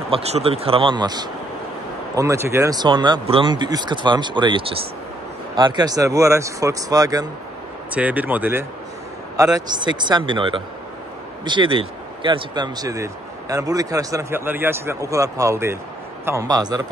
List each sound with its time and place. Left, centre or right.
0.1 s speech: centre